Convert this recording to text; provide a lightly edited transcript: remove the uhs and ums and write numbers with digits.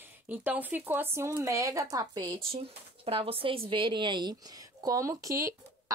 Então, ficou assim um mega tapete, pra vocês verem aí como que